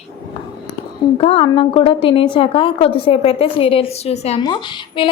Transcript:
ఇంకా అన్నం కూడా తినేసాక కొద్దిసేపు అయితే సీరియల్స్ చూసాము. వీళ్ళ.